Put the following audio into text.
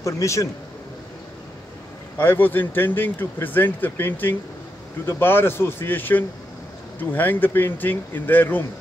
Permission, I was intending to present the painting to the Bar Association to hang the painting in their room.